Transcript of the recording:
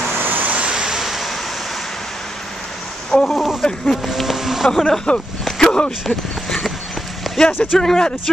Oh, oh no, goes. Yes, it's turning red, it's